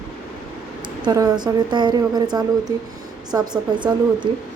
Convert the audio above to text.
तर सगळी तयारी वगैरे चालू होती, साफसफाई चालू होती.